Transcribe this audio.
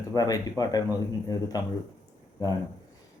Variety പാട്ടായിരുന്നു, ഒരു തമിഴ് ഗാനം.